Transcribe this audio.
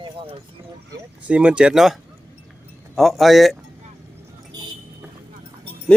47,000เนาะ เอาไอ้ มี